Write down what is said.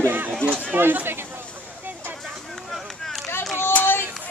Against Clayton.